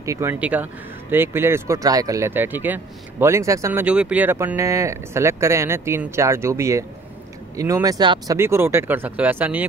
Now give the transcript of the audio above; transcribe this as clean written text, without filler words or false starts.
T20 का, तो एक प्लेयर इसको ट्राई कर लेता है, ठीक है। बॉलिंग सेक्शन में जो भी प्लेयर अपन ने सेलेक्ट करे हैं ना, 3-4 जो भी है, इनों में से आप सभी को रोटेट कर सकते हो। ऐसा नहीं है।